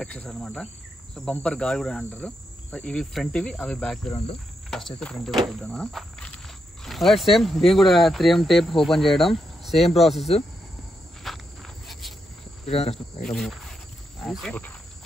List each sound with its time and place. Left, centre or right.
0.0 s cricket: centre
4.6 s speech: centre
11.2 s cricket: centre
12.6 s speech: centre
13.3 s speech: centre
14.2 s cricket: centre